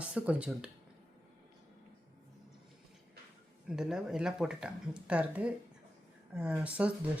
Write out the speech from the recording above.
கொஞ்சோண்டு இதில் எல்லாம் போட்டுட்டேன். முத்தாரது sauce.